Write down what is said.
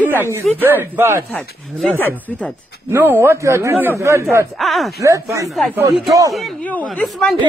Sweetheart, Doing is very bad. Sweetheart, sweetheart, sweetheart. No, what you are doing is very bad. Let these people Sweetheart, he can talk. kill you. This man can.